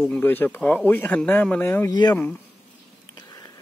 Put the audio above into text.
ลุงโดยเฉพาะ อุ๊ย หันหน้ามาแล้วเยี่ยม